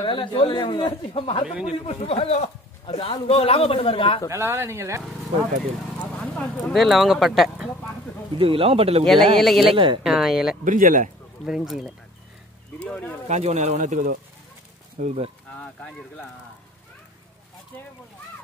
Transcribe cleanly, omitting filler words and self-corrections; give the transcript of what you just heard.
இது லவங்கப்பட்டை. இது லவங்கப்பட்டை. இலை இலை இலை. இலை. பிரிஞ்சி இலை. பிரிஞ்சி இலை. காஞ்சி ஒன்று இலை ஒன்று எடுத்துக்கோ. இது பார். காஞ்சி இருக்கலாம்.